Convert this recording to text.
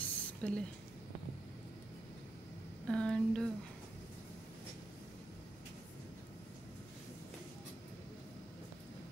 पहले एंड।